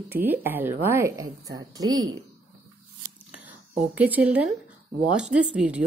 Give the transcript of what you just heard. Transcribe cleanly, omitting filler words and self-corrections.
Exactly. Okay children, watch this video.